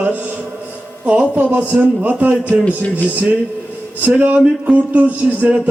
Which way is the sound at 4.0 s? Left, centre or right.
Right.